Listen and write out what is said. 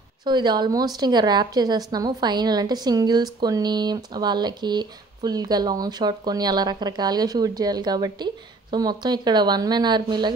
So ఇది almost ఇంకా rap చేసేస్తున్నాము final. అంటే సింగిల్స్ కొన్ని వాళ్ళకి ఫుల్గా లాంగ్ షార్ట్ కొన్ని అలా రకరకాలుగా షూట్ చేయాలి కాబట్టి. సో మొత్తం ఇక్కడ one man army లాగా.